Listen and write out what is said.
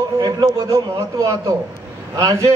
એટલો બધો મહત્વ હતો. આજે.